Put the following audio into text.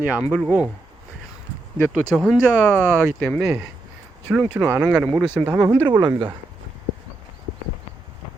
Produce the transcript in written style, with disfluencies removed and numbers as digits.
안 불고 이제 또 저 혼자이기 때문에 출렁출렁 안 한가는 모르겠습니다. 한번 흔들어 볼랍니다.